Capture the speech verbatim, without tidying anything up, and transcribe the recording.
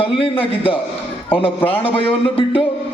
ತಲ್ಲೀನಾಗಿದ್ದ. ಅವನ ಪ್ರಾಣ ಭಯವನ್ನು ಬಿಟ್ಟು.